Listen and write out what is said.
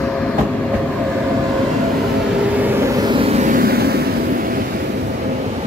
(no speech)